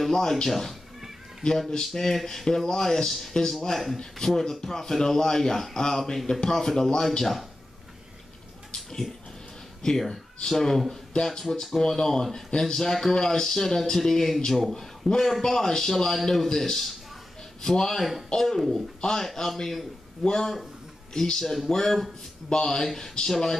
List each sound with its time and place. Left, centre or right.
0.2 s speech: centre
0.5 s speech: centre
1.9 s speech: centre
8.7 s a sound: centre
9.8 s speech: centre